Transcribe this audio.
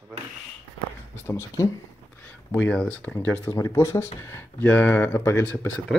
A ver, estamos aquí. Voy a desatornillar estas mariposas. Ya apagué el CPS3.